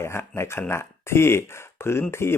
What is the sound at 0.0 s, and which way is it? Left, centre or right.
Speech, left.